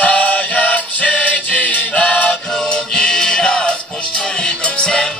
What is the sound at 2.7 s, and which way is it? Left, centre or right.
Music, centre.